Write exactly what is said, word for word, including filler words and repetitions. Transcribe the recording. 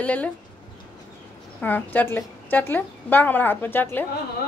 ले ले, हाँ चाट ले, चाट ले, बा हमारा हाथ में चाट ले।